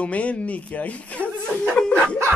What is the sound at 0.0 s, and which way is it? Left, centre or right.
Speech, centre.